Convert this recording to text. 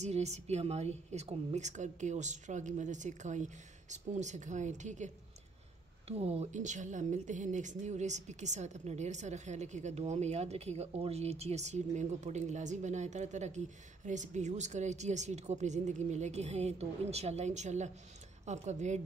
Recipe हमारी, इसको mix करके और स्ट्रा की मदद से खाएं, स्पून से खाएं, ठीक है। तो इंशाल्लाह मिलते हैं next new recipe के साथ। अपना ढेर सारा ख्याल रखिएगा, दुआ में याद रखिएगा। और ये chia seed mango pudding लाज़मी बनाएं, तरह तरह की रेसिपी यूज़ करें, चिया सीड को अपनी ज़िंदगी में लेके आएँ, तो इंशाल्लाह आपका वेट।